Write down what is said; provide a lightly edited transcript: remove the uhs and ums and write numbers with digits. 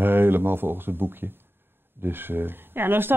Helemaal volgens het boekje. Dus, Ja, nou.